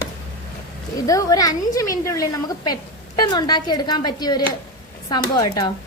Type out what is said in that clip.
ഇത് ഒരു 5 മിനിറ്റിനുള്ളിൽ നമുക്ക് പെട്ടെന്ന് ഉണ്ടാക്കിയെടുക്കാൻ പറ്റിയ ഒരു സംഭവം കേട്ടോ.